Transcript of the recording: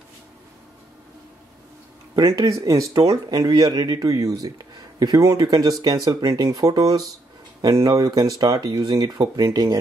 Printer is installed and we are ready to use it. If you want, you can just cancel printing photos and now you can start using it for printing.